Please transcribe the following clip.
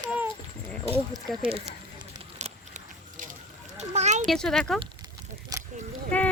হ্যাঁ, ও ফুচকা খেয়েছে। খেয়েছো দেখো। হ্যাঁ।